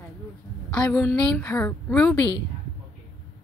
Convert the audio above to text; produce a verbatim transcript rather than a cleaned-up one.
I will name her Ruby.